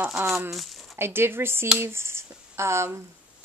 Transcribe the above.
I did receive